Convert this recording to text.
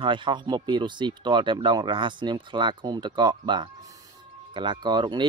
ហើយហោះមកពីរុស្ស៊ីផ្ទាល់តែម្ដង រហស្សនាមខ្លាឃ្មុំតកក។ បាទ កីឡាកររូបនេះ។